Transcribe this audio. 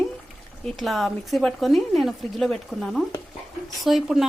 ఇట్లా మిక్సీ పట్టుకొని నేను ఫ్రిడ్జ్లో పెట్టుకున్నాను. సో ఇప్పుడు.